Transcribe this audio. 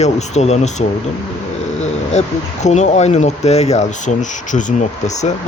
Ya ustalarına sordum. Hep konu aynı noktaya geldi. Sonuç çözüm noktası.